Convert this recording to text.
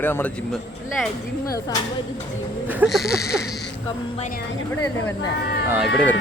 ഇവിടെ നമ്മുടെ ജിമ്മ്. അല്ലേ? ജിമ്മ് സംഭവം, ജിമ്മ്. ആ, ഇവിടെ വരുന്നത്.